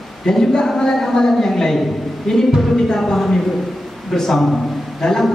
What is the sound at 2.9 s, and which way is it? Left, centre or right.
A woman's voice, centre.